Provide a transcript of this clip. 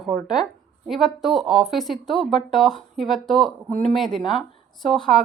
ಹೊರಟೆ. ಇವತ್ತು ಆಫೀಸ್ ಇತ್ತು, ಬಟ್ ಇವತ್ತು ಹುಣ್ಣಿಮೆ ದಿನ. ಸೊ.